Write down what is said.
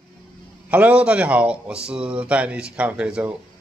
Hello，大家好，我是带你一起看非洲。